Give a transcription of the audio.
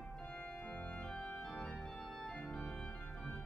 (no speech)